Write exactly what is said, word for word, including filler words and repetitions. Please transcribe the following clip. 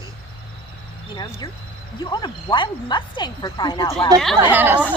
You know, you're you own a wild Mustang, for crying out loud. Yes.